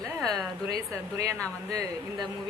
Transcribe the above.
துரை sir, துரையண்ணா வந்து இந்த movie.